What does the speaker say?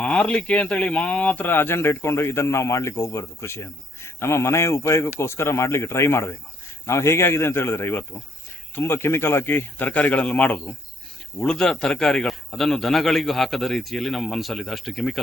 ಮಾರಲಿಕ್ಕೆ ಅಂತೇಳಿ ಮಾತ್ರ ಅಜೆಂಡಾ ಇಟ್ಕೊಂಡು ಇದನ್ನು ನಾವು ಮಾಡಲಿಕ್ಕೆ ಹೋಗಬಾರ್ದು. ಕೃಷಿಯನ್ನು ನಮ್ಮ ಮನೆಯ ಉಪಯೋಗಕ್ಕೋಸ್ಕರ ಮಾಡಲಿಕ್ಕೆ ಟ್ರೈ ಮಾಡಬೇಕು. ನಾವು ಹೇಗೆ ಆಗಿದೆ ಅಂತ ಹೇಳಿದ್ರೆ, ಇವತ್ತು ತುಂಬ ಕೆಮಿಕಲ್ ಹಾಕಿ ತರಕಾರಿಗಳನ್ನು ಮಾಡೋದು, ಉಳಿದ ತರಕಾರಿಗಳು ಅದನ್ನು ದನಗಳಿಗೂ ಹಾಕದ ರೀತಿಯಲ್ಲಿ ನಮ್ಮ ಮನಸ್ಸಲ್ಲಿದೆ. ಅಷ್ಟು ಕೆಮಿಕಲ್.